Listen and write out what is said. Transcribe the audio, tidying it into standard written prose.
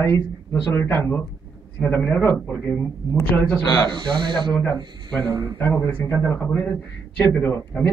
País, no solo el tango, sino también el rock, porque muchos de esos se van a ir a preguntar, bueno, el tango que les encanta a los japoneses, che, pero también.